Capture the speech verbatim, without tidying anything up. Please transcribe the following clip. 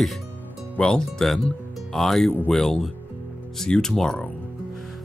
Well, then, I will see you tomorrow.